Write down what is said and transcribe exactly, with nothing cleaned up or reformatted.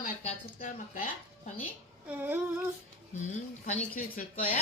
말까? 줄까 말까야? 건이? 음, 건이 귤 줄 거야?